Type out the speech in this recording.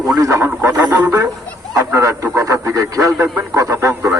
উনি যখন কথা বলবে আপনারা একটু কথার দিকে খেয়াল রাখবেন, কথা বন্ধ রাখবেন।